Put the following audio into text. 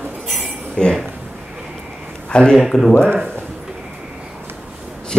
Ya. Hal yang kedua,